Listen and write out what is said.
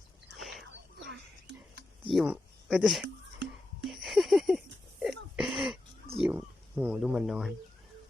ยิ้ม เอ้ย ยิ้ม โอ้โห ดูมันนอน